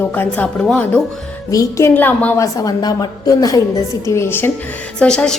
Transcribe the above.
உட்காந்து சாப்பிடுவோம். அதுவும் வீக்கெண்டில் அமாவாசை வந்தால் மட்டும்தான் இந்த சுச்சுவேஷன். ஸோ.